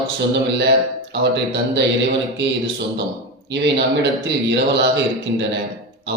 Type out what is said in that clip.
சொந்தமில்லை, அவற்றை தந்த இறைவனுக்கே இது சொந்தம். இவை நம்மிடத்தில் இரவலாக இருக்கின்றன.